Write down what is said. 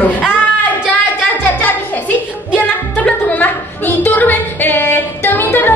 Ah, ya dije, ¿sí? Diana, te habla tu mamá. Y tú, Rubén, también te habla.